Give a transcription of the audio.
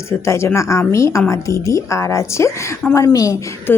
তাই জন্য আমি, আমার দিদি আর আছে আমার মেয়ে। তো।